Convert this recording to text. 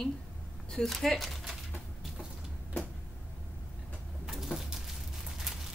Toothpick.